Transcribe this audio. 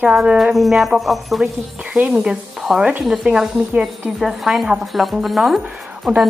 Gerade irgendwie mehr Bock auf so richtig cremiges Porridge und deswegen habe ich mir hier jetzt diese Feinhaferflocken genommen und dann